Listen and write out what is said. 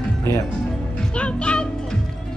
Yeah.